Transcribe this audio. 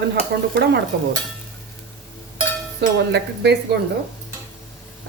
ಅದನ್ನು ಹಾಕ್ಕೊಂಡು ಕೂಡ ಮಾಡ್ಕೋಬೋದು. ಸೊ ಒಂದು ಲೆಕ್ಕಕ್ಕೆ ಬೇಯಿಸ್ಕೊಂಡು.